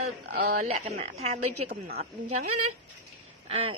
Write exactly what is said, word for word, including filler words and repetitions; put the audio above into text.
លក្ខណៈថាដូចជាកំណត់អញ្ចឹងណា។ អា